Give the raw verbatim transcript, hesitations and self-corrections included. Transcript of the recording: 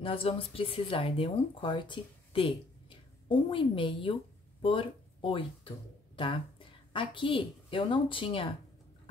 Nós vamos precisar de um corte de um e meio por oito, tá? Aqui, eu não tinha